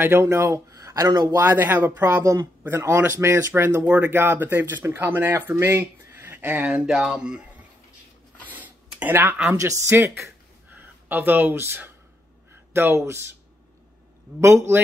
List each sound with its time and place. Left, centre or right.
0.0 s speech: right
0.7 s a sound: right
1.4 s speech: right
2.7 s speech: right
6.3 s a sound: right
6.6 s speech: centre
8.5 s a sound: right
9.0 s speech: right
9.6 s speech: right
10.7 s speech: right
14.4 s speech: right